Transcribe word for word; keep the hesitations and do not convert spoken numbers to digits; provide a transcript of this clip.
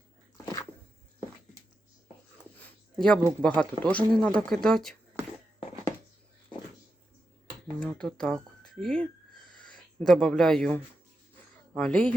Яблук багато теж не треба кидати. Ну, то так от. І добавляю олію.